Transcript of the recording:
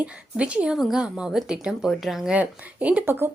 விஜய் அவங்க அம்மாவை திட்டம் போடுறாங்க. இந்த பக்கம்.